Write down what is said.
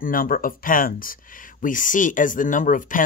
Number of pens. We see as the number of pens